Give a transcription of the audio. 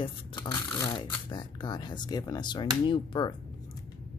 Gift of life that God has given us, or new birth.